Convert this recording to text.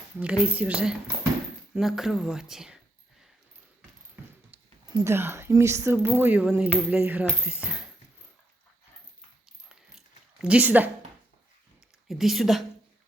Грейсі вже на кроваті. Да, і між собою вони люблять гратися. Іди сюди. Іди сюди.